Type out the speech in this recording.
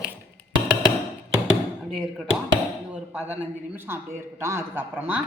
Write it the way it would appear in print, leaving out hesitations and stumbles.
அப்படியே இருக்கட்டும். இது ஒரு 15 நிமிஷம் அப்படியே இருக்கட்டும். அதுக்கப்புறமா.